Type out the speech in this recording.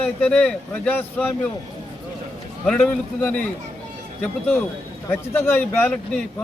అయితేనే ప్రజాస్వామ్యం పరిడవిల్లుతుందని చెబుతూ ఖచ్చితంగా ఈ బ్యాలెట్ని.